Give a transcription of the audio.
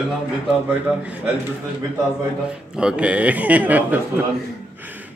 Mitarbeiter, Help Mitarbeiter. Okay. Restaurant.